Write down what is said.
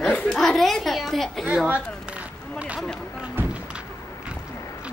あれだって。あんまり雨当たらない。